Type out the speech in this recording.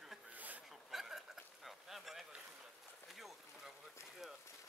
Sokkal. Ja. Nem baj, meg vagy a túra. Egy jó túra volt, igen.